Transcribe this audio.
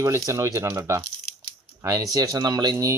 വെളിച്ചെണ്ണ ഒഴിച്ചിട്ടുണ്ട് കേട്ടോ. അതിനുശേഷം നമ്മൾ ഇനി